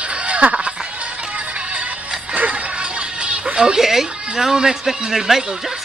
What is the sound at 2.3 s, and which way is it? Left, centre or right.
Music, right.